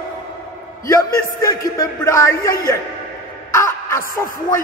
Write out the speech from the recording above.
Yɛ mistake bebree a yɛyɛ a asɔfoɔ.